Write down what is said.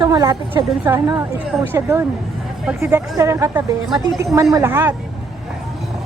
Malapit siya dun sa ano, expose siya dun. Pag si Dexter ang katabi, matitikman mo lahat.